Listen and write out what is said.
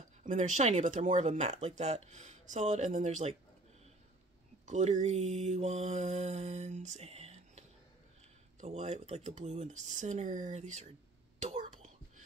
I mean, they're shiny, but they're more of a matte, like that solid. And then there's like glittery ones and the white with like the blue in the center. These are adorable.